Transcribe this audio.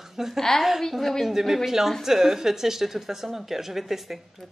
Ah oui. Une de mes plantes fétiches de toute façon, donc je vais tester.